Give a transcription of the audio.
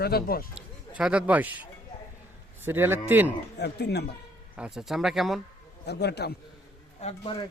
6 দাঁত বয়স। 6 দাঁত বয়স, সিরিয়ালের 3। এক 3 নাম্বার। আচ্ছা, চামড়া কেমন? একবারে টাম, একবারে।